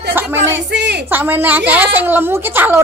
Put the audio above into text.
Sakmene akeh sing lemu ki cah.